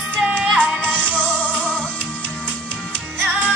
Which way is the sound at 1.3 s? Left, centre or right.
Left.